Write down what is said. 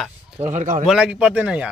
तोहर घर कहाँ? बोला कि पते नहीं यार।